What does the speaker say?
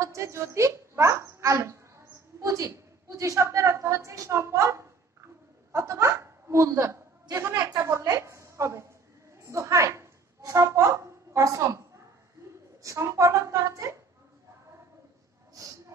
হচ্ছে জ্যোতি বা আলো। পুঁজি, পুঁজি শব্দের অর্থ হচ্ছে সম্বল অথবা মূলধন, যে কোনো একটা বললে হবে। দোহাই, শপথ, কসম। সম্বল অর্থ হচ্ছে।